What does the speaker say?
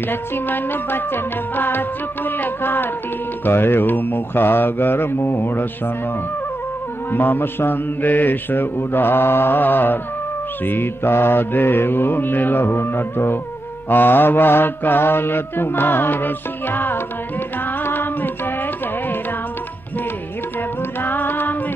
लक्ष्मण बचन बाच कुल घाती। कहो मुखागर मूढ़ सनो मम संदेश उदार। सीता देव मिलहु न तो आवा काल तुम्हार। सियावर राम जय जय राम मेरे प्रभु राम।